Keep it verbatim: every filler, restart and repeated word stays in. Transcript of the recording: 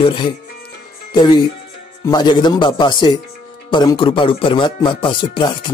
રહે તેવી મા જગદંબા પાસે, પરમ કૃપાળુ પરમાત્મા પાસે પ્રાર્થના.